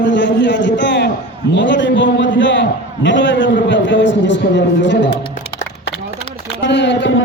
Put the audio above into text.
లాగి ఆ జత మొదటి బహుమతిగా 40,000 రూపాయలు కైవసం చేసుకోవడం జరిగింది.